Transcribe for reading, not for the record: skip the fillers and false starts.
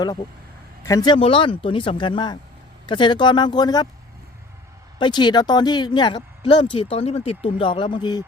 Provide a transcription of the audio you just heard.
แล้ว แคลเซียมโบรอนตัวนี้สำคัญมาก เกษตรกรบางคนครับ ไปฉีดเอาตอนที่เนี่ยครับเริ่มฉีดตอนที่มันติดตุ่มดอกแล้วบางที